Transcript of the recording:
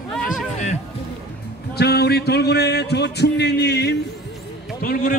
아쉽네. 자, 우리 돌고래 조충래님, 돌고래.